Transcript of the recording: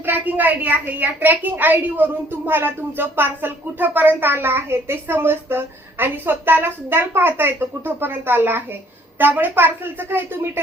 Tracking ID आहे. या tracking ID वरून तुम्हाला तुमचं पार्सल कुठंपर्यंत आलं आहे ते समजतं आणि स्वतःला सुद्धा पाहता येतं कुठंपर्यंत आलं आहे. त्यामुळे पार्सलचं काही तुम्ही